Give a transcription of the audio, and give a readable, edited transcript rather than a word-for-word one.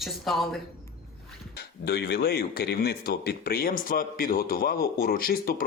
Чи стали. До ювілею керівництво підприємства підготувало урочисту.